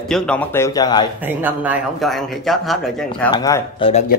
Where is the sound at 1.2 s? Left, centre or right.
Centre.